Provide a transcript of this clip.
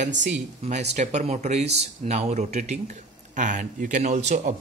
Can see my stepper motor is now rotating, and you can also